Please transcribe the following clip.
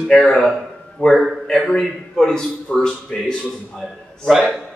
Era where everybody's first base was an Ibanez. Right?